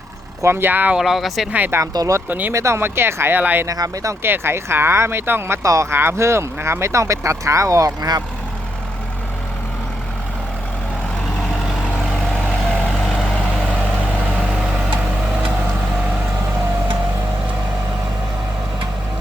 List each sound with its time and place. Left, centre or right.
0.4 s speech: right
0.9 s speech: centre
1.5 s speech: right
1.9 s speech: right
2.5 s speech: right
3.7 s speech: right
4.2 s speech: right
5.6 s speech: right
12.6 s vehicle: centre